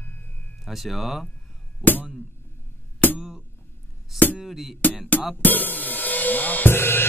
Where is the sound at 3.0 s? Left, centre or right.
Left.